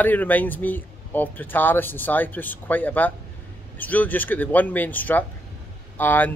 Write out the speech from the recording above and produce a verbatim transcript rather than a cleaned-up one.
It reminds me of Protaras in Cyprus quite a bit. It's really just got the one main strip and